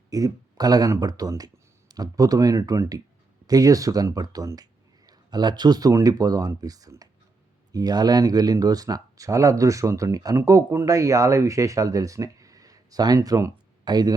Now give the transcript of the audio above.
ఇది కళ కనపడుతోంది. అద్భుతమైనటువంటి తేజస్సు కనపడుతోంది. అలా చూస్తూ ఉండిపోదాం అనిపిస్తుంది. ఈ ఆలయానికి వెళ్ళిన రోజున చాలా అదృష్టవంతుడిని. అనుకోకుండా ఈ ఆలయ విశేషాలు తెలిసినాయి. సాయంత్రం 5.